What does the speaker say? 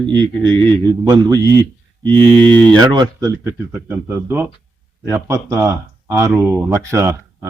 ಇದು ಬಂದು ಈ 2 ವರ್ಷದಲ್ಲಿ ಕಟ್ಟಿರ್ತಕ್ಕಂಥದ್ದು 76 ಲಕ್ಷ.